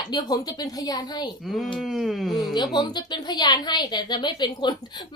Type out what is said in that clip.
เดี๋ยวผมจะเป็นพยานให้ เดี๋ยวผมจะเป็นพยานให้ แต่จะไม่เป็นคน